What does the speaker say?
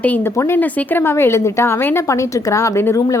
இந்த பொண்ணு என்ன சீக்கிரமாவே எழுந்துட்டான், அவன் என்ன பண்ணிட்டு இருக்கிறான் அப்படின்னு ரூம்ல.